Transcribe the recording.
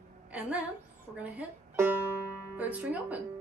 And then we're gonna hit third string open.